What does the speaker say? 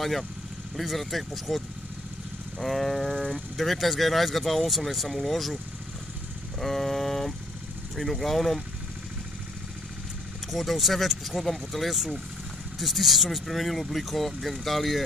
Glih zaradi teh poškodb. 19.11.2018 sem vložil. In v glavnem, tako da vse več poškodbam po telesu, testisi so mi spremenili obliko, genitalije.